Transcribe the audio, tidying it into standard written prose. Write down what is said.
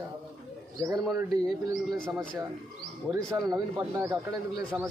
జగన్మోహన్ రెడ్డి ఏపీలో ఎందుకు లేదు సమస్య? ఒరిస్సాలో నవీన్ పట్నాయక్ అక్కడ ఎందుకు లేదు సమస్య?